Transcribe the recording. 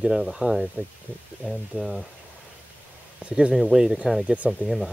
Get out of the hive, and so it gives me a way to kind of get something in the